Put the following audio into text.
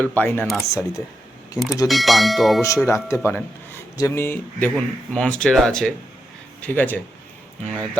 পাই না নার্সারিতে, কিন্তু যদি পান তো অবশ্যই রাখতে পারেন। যেমনি দেখুন মনস্টেরা আছে, ঠিক আছে।